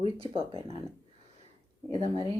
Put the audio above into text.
உரித்து பார்ப்பேன் நான். இதை மாதிரி.